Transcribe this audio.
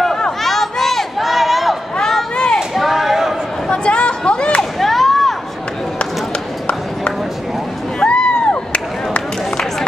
Alvin! Alvin! Come on, hold it! Woo!